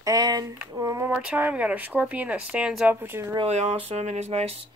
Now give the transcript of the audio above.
And one more time, we got our scorpion that stands up, which is really awesome and is nice.